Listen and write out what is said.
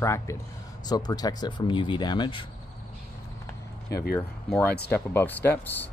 Retracted, so it protects it from UV damage. You have your MORryde step above steps.